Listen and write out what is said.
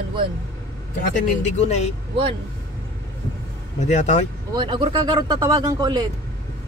One. Kaya atin hindi ko na eh. One. Madi atoy. One. Agur ka garod tatawagan ko ulit.